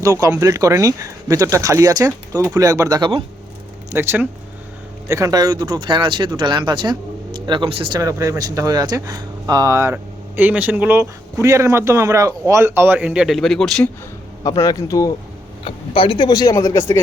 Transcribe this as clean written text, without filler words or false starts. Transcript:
তো কমপ্লিট করেনি, ভেতরটা খালি আছে, তবু খুলে একবার দেখাবো। দেখছেন এখানটায় দুটো ফ্যান আছে, দুটো ল্যাম্প আছে, এরকম সিস্টেমের উপরে মেশিনটা হয়ে আছে। আর এই মেশিনগুলো কুরিয়ারের মাধ্যমে আমরা all over India delivery করছি। আপনারা কিন্তু বাড়িতে বসেই আমাদের কাছ থেকে।